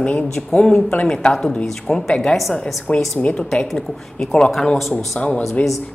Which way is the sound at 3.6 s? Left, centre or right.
Centre.